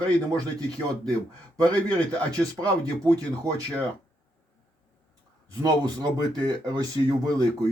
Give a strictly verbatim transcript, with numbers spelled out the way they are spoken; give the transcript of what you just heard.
України можна тільки одним: перевірити, а чи справді Путін хоче знову зробити Росію великою.